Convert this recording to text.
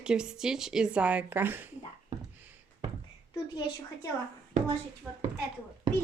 Стіч і зайка. Да. Тут я еще хотела положить вот эту вот.